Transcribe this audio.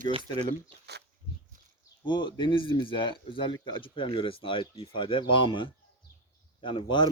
Gösterelim. Bu Denizli'mize, özellikle Acıpayam yöresine ait bir ifade. Var mı? Yani var.